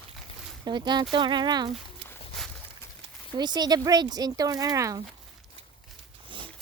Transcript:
So we're gonna turn around. We see the bridge and turn around.